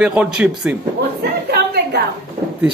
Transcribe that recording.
לאכול צ'יפסים. רוצה גם וגם.